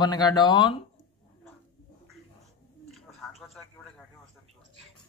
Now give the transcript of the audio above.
Garden. ସାଙ୍ଗ ଛୁଆ କିଏ ଗୋଟେ ଗାଡି ମସ୍ତାନି କରୁଛି।